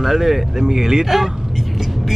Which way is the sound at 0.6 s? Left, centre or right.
Centre.